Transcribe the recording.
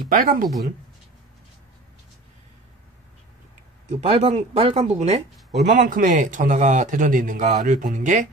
빨간 부분, 이 빨간 부분에 얼마만큼의 전하가 대전되어 있는가를 보는 게.